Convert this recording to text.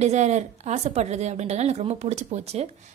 டிசைரர் ஆசைப்படுறது அப்படின்றதுனால எனக்கு ரொம்ப பிடிச்சி போச்சு.